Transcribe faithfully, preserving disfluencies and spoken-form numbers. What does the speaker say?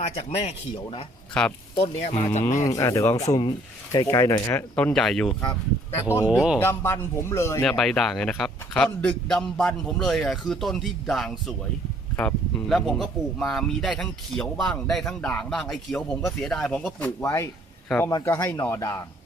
มาจากแม่เขียวนะ ครับ ต้นเนี้ยมาจากแม่เขียว อ่ะเดี๋ยวลองซูมไกลๆหน่อยฮะ ต้นใหญ่อยู่ ครับ แต่ โอ้โห ต้นดึกดำบรรพ์ผมเลย เนี่ยใบด่างเลยนะครับครับ ต้นดึกดำบรรพ์ผมเลยอ่ะคือต้นที่ด่างสวย ครับอืม แล้วผมก็ปลูกมามีได้ทั้งเขียวบ้างได้ทั้งด่างบ้างไอ้เขียวผมก็เสียดายผมก็ปลูกไว้ ครับ เพราะมันก็ให้หน่อด่าง